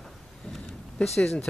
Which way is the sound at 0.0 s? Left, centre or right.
Centre.